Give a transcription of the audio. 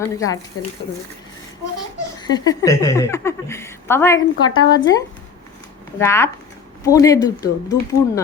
মানুষ heart fail করবে। বাবা, এখন কটা বাজে? রাত 1:45, দুপুর নয়।